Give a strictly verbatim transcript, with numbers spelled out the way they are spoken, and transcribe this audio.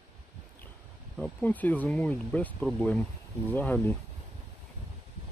Опунції зимують без проблем взагалі.